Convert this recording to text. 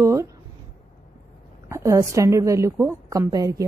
और standard value को compare किया।